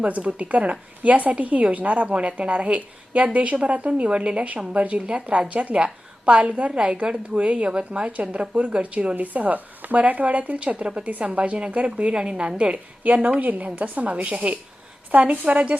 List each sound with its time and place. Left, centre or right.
0.0 s a woman's voice: right
9.1 s a woman's voice: right